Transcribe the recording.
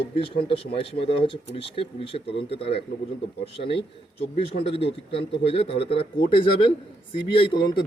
24 ঘন্টা সময়সীমা দেওয়া হয়েছে পুলিশকে। পুলিশের তদন্তে তার এখনো পর্যন্ত ভরসা নেই। 24 ঘন্টা যদি অতিক্রান্ত হয়ে যায় তাহলে তারা কোর্টে যাবেন, সিবিআই তদন্তের।